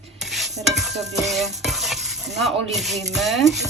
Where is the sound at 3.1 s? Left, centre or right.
Centre.